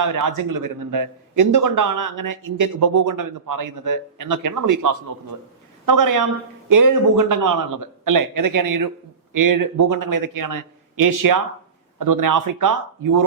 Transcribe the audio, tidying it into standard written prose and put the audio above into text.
രാജ്യങ്ങൾ വരുന്നുണ്ട്, എന്തുകൊണ്ടാണ് അങ്ങനെ ഇന്ത്യൻ ഉപഭൂഖണ്ഡം എന്ന് പറയുന്നത് എന്നൊക്കെയാണ് നമ്മൾ ഈ ക്ലാസ് നോക്കുന്നത്. നമുക്കറിയാം 7 ഭൂഖണ്ഡങ്ങളാണ് ഉള്ളത് അല്ലെ? ഏതൊക്കെയാണ് 7 ഭൂഖണ്ഡങ്ങൾ? ഏതൊക്കെയാണ്? ഏഷ്യ, അതുപോലെ തന്നെ ആഫ്രിക്ക, യൂറോപ്പ്.